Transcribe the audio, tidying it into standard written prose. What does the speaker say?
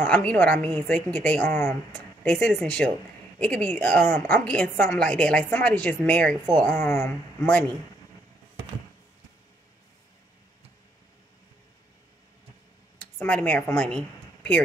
You know what I mean? So they can get their citizenship. It could be, I'm getting something like that. Like somebody's just married for money. Somebody married for money, period.